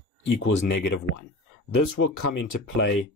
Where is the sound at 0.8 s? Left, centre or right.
Left.